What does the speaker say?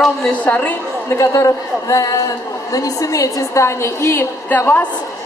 Огромные шары, на которых нанесены эти здания. И для вас.